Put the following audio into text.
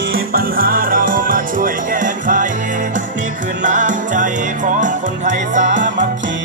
ปัญหาเรามาช่วยแก้ไข นี่คือน้ำใจของคนไทยสามัคคี